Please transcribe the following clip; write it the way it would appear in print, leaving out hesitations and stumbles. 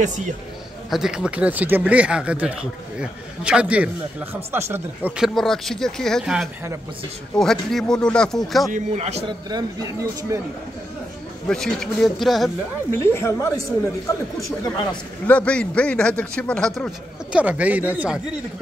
مكناسيه. هذيك مكناسيه مليحة غادي تكون. شحال دير؟ الماكلة 15 درهم. وكل مراكشيه كي هذيك؟ بحال بحال بو الزيتون. وهاد الليمون و l'avocat؟ الليمون 10 دراهم، البيع 180. ماشي 8 دراهم؟ لا مليحة الماريسون هذه، قال لك كلشي وحده مع راسك. لا باين باين هذاك الشيء ما نهضروش، انت راه باين اصاحبي. دير يدك.